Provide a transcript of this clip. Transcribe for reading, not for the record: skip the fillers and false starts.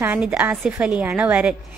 ഷാനിദ് ആസിഫ് അലിയാണ് വരൻ.